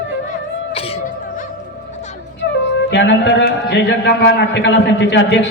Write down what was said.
त्यानंतर जय जगदंबा नाट्यकला संस्थेचे अध्यक्ष.